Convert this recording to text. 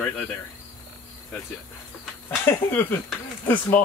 Right there. That's it. The small.